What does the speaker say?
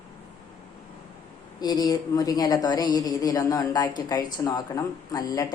ഈ മുരിങ്ങയില തോരൻ ഈ രീതിയിലൊന്ന് ഉണ്ടാക്കി കഴിച്ചു നോക്കണം. നല്ല.